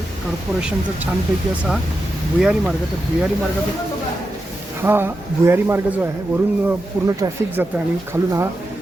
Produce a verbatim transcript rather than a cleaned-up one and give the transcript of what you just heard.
कॉर्पोरेशनचा छानपैकी असा भुयारी मार्ग. तर भुयारी मार्गाचा हा भुयारी मार्ग जो आहे, वरून अ, पूर्ण ट्रॅफिक जातं आणि खालून हा.